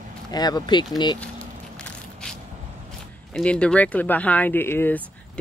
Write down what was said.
Have a picnic. And then directly behind it is